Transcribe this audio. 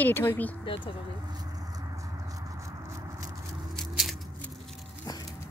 Eat it, Toby. Don't talk about me.